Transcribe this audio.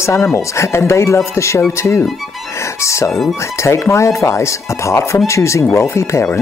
Animals, and they love the show too. So, take my advice, apart from choosing wealthy parents,